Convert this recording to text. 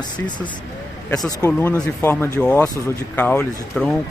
Maciças, essas colunas em forma de ossos ou de caules, de tronco.